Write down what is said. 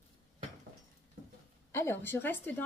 Alors, je reste dans